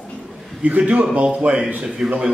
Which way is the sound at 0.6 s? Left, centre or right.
Right.